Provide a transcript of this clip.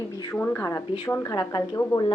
ভীষণ খারাপ, ভীষণ খারাপ। কালকেও বললাম।